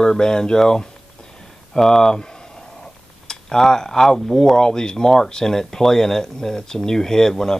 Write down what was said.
Banjo. I wore all these marks in it playing it. It's a new head when I